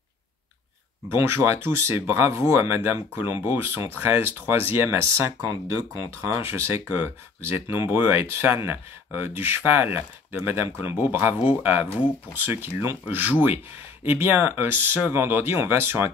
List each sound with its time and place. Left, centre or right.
1.1 s speech: right